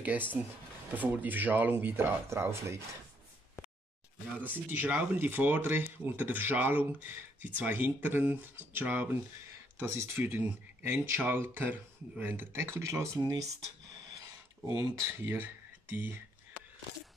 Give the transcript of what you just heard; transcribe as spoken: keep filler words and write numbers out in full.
Vergessen, bevor die Verschalung wieder drauflegt. Ja, das sind die Schrauben, die vordere unter der Verschalung, die zwei hinteren Schrauben. Das ist für den Endschalter, wenn der Deckel geschlossen ist. Und hier die.